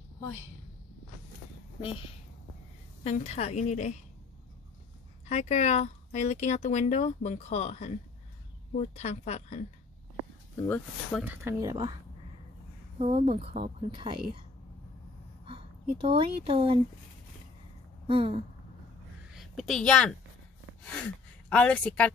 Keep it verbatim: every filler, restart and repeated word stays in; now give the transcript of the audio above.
โอ้ย นี่ นั่งถ่ายอยู่นี่เลย Hi girl, are you looking out the window? เบิ่งคอหันพูดทางฝากหันเบิ่งว่าเบิ่งทางนี้ได้ปะโอ้เบิ่งคอเพิ่นไข่อีโตนอีโตนอืมมิติย่าน เอาเลยสิกัด.